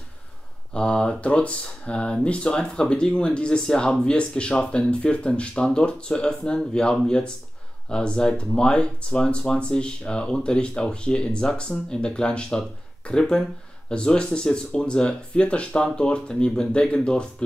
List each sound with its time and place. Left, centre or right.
0.7 s speech: centre